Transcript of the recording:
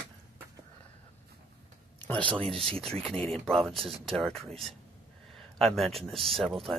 I still need to see 3 Canadian provinces and territories. I mentioned this several times.